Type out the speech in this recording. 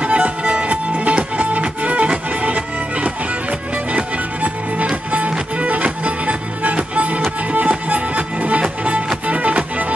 (no speech)